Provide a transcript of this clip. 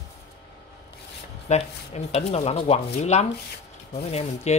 Đây, em tỉnh đâu là nó quằn dữ lắm. Rồi mấy anh em mình chê.